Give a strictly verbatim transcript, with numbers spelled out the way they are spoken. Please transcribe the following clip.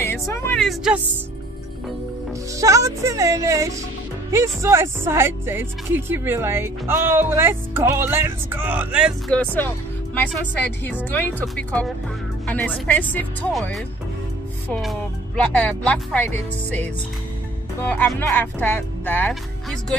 Someone is just shouting and he's so excited. It's kicking me like, oh, let's go, let's go, let's go. So my son said he's going to pick up an expensive toy for Black, uh, Black Friday sales, but I'm not after that. He's going.